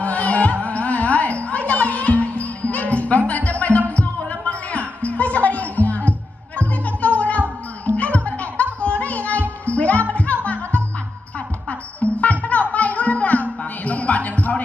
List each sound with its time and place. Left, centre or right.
0.0 s music: left